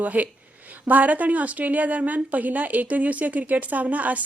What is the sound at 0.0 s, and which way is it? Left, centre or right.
A woman's voice, right.